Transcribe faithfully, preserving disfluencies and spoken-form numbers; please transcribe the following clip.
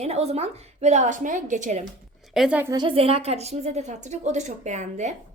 O zaman vedalaşmaya geçelim. Evet arkadaşlar, Zehra kardeşimize de tattırdık. O da çok beğendi.